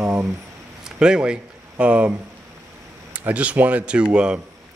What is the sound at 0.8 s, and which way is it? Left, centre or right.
Speech, centre.